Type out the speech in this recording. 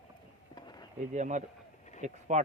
এই যে আমার এক্সপার্ট।